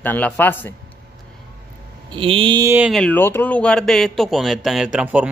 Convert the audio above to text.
La fase. Y en el otro lugar de esto conectan el transformador.